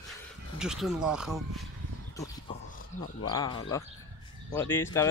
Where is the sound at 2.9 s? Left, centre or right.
Centre.